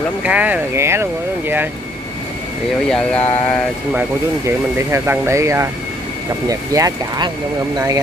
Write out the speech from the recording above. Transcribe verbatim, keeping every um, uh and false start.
Lắm, khá là rẻ luôn cô chú anh chị ơi. Thì bây giờ à, xin mời cô chú anh chị mình đi theo Tân để à, cập nhật giá cả trong ngày hôm nay nha.